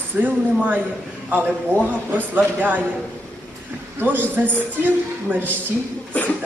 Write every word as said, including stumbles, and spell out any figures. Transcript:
Сил немає, але Бога прославляє. Тож за стіл мерщій сідає.